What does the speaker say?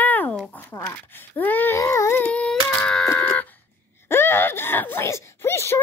Oh, crap. Please, please short.